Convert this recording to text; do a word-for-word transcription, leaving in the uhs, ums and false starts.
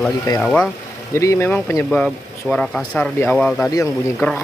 Lagi kayak awal. Jadi memang penyebab suara kasar di awal tadi yang bunyi gerak.